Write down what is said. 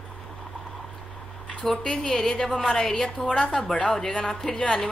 छोटी सी एरिया, जब हमारा एरिया थोड़ा सा बड़ा हो जाएगा ना, फिर जो एनिमल।